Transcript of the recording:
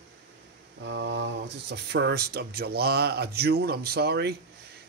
It's the 1st of June, I'm sorry.